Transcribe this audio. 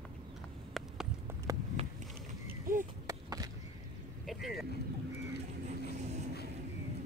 எடுத்தீங்களா?